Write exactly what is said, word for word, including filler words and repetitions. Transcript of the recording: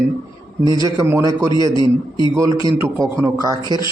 নিজেকে মনে করিয়ে দিন, ঈগল কিন্তু কখনো কাকের।